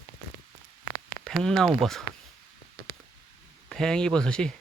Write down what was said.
팽나무버섯, 팽이버섯이